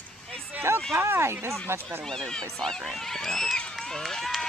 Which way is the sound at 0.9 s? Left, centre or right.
Right.